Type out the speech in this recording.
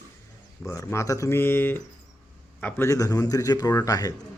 बरं, मग आता तुम्ही आपलं जे धन्वंतरीचे प्रोडक्ट आहेत.